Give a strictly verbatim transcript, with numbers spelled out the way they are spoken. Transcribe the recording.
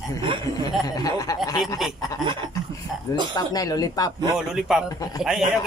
Oh, hindi. Lollipop na, lollipop. Oh, lollipop. Ay, ayaw.